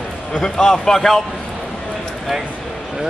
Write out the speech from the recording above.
Oh, fuck, help. Thanks.